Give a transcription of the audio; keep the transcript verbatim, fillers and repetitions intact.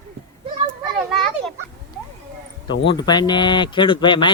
તો ઊંટભાઈ ને ખેડૂતભાઈ.